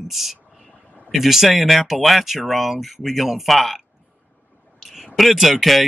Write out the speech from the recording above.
If you're saying Appalachia wrong, we gonna fight. But it's okay.